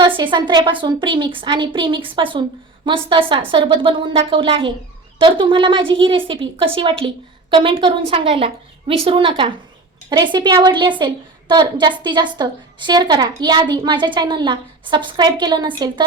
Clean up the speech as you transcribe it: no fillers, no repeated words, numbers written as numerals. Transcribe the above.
असे संत्र्यापासून प्रीमिक्स आणि प्रीमिक्सपासून मस्त असा सरबत बनवून दाखवला आहे. तर तुम्हाला माझी ही रेसिपी कशी वाटली कमेंट करून सांगायला विसरू नका. रेसिपी आवडली असेल तर जास्तीत जास्त शेअर करा. याआधी माझ्या चॅनलला सबस्क्राईब केलं नसेल तर.